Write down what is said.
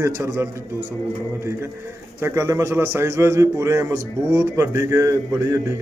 अच्छा रिजल्ट दोस्तों कबूतरों में, ठीक है। चेक कर ले, माशाल्लाह साइज़ वाइज भी पूरे हैं, मजबूत हड्डी के, बड़ी हड्डी।